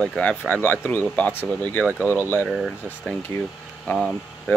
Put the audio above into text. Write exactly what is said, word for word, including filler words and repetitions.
Like I, I, I threw the box away, but you get like a little letter, it says thank you. Um, they